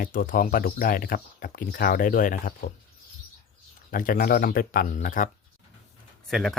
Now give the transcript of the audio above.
ในตัวท้องปลาดุกได้นะครับ ดับกลิ่นคาวได้ด้วยนะครับผม หลังจากนั้นเรานำไปปั่นนะครับ เสร็จแล้ว